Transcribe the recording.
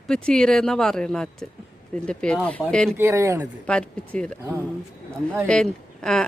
ചീര എന്നാ പറയണ അച്ഛൻ ഇതിന്റെ പേര്. പരിപ്പ് ചീരയാണിത്. പരിപ്പ് ചീര. നന്നായി. ആ.